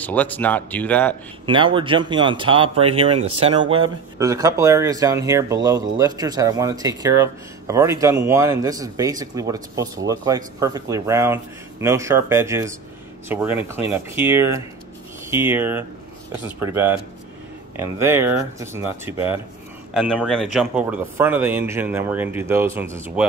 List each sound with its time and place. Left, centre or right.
0.0 s speech: centre
1.4 s speech: centre